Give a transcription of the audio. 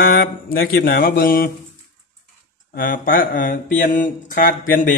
บ เดี๋ยวคลิปหน้ามาเบิ่ง เปลี่ยนคลัตช์เปลี่ยนเบรก